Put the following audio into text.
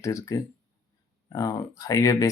இருக்குது. ஹைவே.